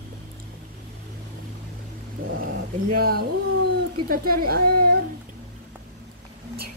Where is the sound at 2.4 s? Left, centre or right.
Right.